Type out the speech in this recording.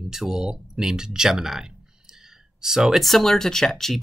Tool named Gemini. So it's similar to ChatGPT.